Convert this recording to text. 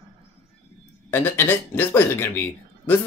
And this place is gonna be. This is.